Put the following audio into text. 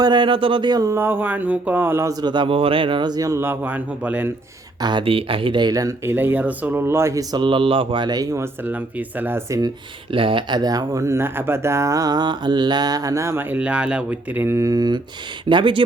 হুরায়রা রাদিয়াল্লাহু আনহু ক্বাল, হযরত আবু হুরায়রা রাদিয়াল্লাহু আনহু বলেন, আহিদা ইলাইয়া রাসূলুল্লাহি সাল্লাল্লাহু আলাইহি ওয়াসাল্লাম ফি সালাসিন লা আদাউন্না আবাদা আল্লা আনামা ইল্লা আলা উতরিন। নবীজি।